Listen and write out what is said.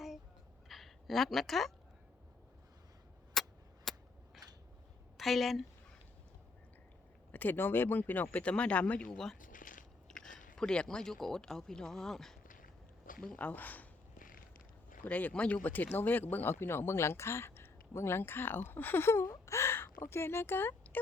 ย รักนะคะ ไทยแลนด์ ประเทศนอร์เวย์เบิ่งพี่น้องเป็นตามาดามมาอยู่บ่ ผู้ใดอยากมาอยู่ก็อดเอาพี่น้อง เบิ่งเอา ผู้ใดอยากมาอยู่ประเทศนอร์เวย์ก็เบิ่งเอาพี่น้องเบิ่งหลังคาเบิ่งหลังคาเอา โอเคนะคะ